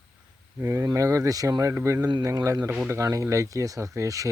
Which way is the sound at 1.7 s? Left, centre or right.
Right.